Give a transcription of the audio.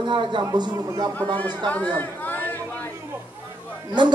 Ñaanal jàmm ba suur ko jàpp ko daan ko si kàttanu Yàlla. Nan.